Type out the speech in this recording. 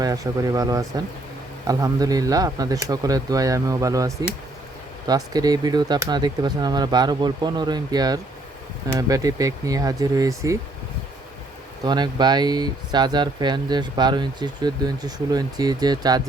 আশা করি ভালো আছেন। আলহামদুলিল্লাহ, আপনাদের সকলের দোয়ায় আমিও ভালো আছি। তো আজকের এই ভিডিওতে আপনারা দেখতে পাচ্ছেন আমরা 12 volt 15 ampere battery pack নিয়ে হাজির হয়েছি। তো অনেক ভাই চার্জার ফ্যান যে 12 ইঞ্চি, 14 ইঞ্চি, 16 ইঞ্চি যে চার্জিং।